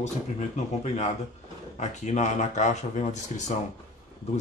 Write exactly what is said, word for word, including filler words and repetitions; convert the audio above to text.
Ou simplesmente não comprem nada. Aqui na, na caixa vem uma descrição dos